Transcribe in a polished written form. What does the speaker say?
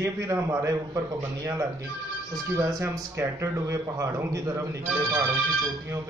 ये फिर हमारे ऊपर पाबंदियाँ लग गई, उसकी वजह से हम स्कैटर्ड हुए, पहाड़ों की तरफ निकले, पहाड़ों की चोटियों।